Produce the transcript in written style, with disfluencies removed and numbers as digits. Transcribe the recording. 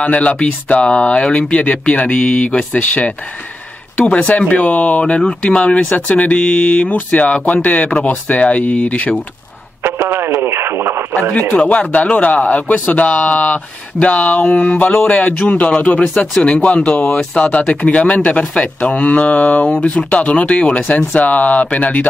Nella pista, le Olimpiadi è piena di queste scene. Tu, per esempio, nell'ultima manifestazione di Mursia, quante proposte hai ricevuto? Fortunatamente nessuna. Addirittura, guarda, allora questo dà un valore aggiunto alla tua prestazione, in quanto è stata tecnicamente perfetta, un risultato notevole senza penalità.